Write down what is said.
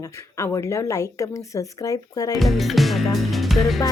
आवडल्यावर like, comment, subscribe करायला विसरू नका. तर बाय.